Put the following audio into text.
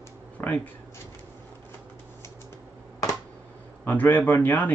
Frank. Andrea Bargnani,